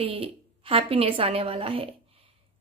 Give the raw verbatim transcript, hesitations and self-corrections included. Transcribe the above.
Happiness आने वाला है।